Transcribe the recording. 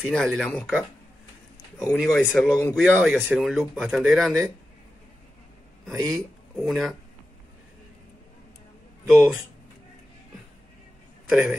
Final de la mosca. Lo único hay que hacerlo con cuidado, hay que hacer un loop bastante grande. Ahí, una, dos, tres veces.